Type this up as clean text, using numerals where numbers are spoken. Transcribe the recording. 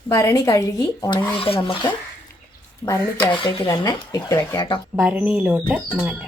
ഭരണി കഴുകി ഉണങ്ങിയിട്ട് നമുക്ക് ഭരണിക്കകത്തേക്ക് തന്നെ ഇട്ട് വെക്കാം കേട്ടോ. ഭരണിയിലോട്ട് മാറ്റാം.